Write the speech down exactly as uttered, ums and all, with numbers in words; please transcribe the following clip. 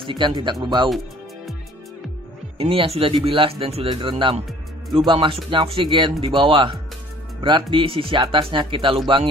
Pastikan tidak berbau. Ini yang sudah dibilas dan sudah direndam. Lubang masuknya oksigen di bawah. Berarti sisi atasnya kita lubangi.